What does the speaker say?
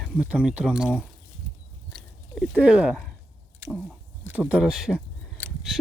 Metamitronu. I tyle. O, to teraz się